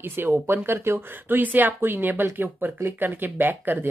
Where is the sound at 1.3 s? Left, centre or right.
Right.